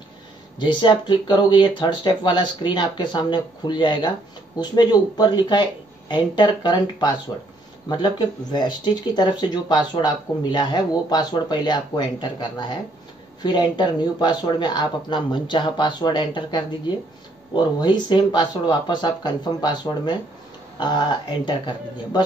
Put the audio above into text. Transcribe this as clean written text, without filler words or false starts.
जैसे आप क्लिक करोगे ये थर्ड स्टेप वाला स्क्रीन आपके सामने खुल जाएगा। उसमें जो ऊपर लिखा है enter current password, मतलब कि वेस्टीज की तरफ से जो पासवर्ड आपको मिला है वो पासवर्ड पहले आपको एंटर करना है। फिर enter new password में आप अपना मनचाहा पासवर्ड एंटर कर दीजिए और वही सेम पासवर्ड वापस आप कंफर्म पासवर्ड में एंटर कर दीजिए। बस।